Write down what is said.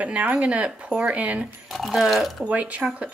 But now I'm going to pour in the white chocolate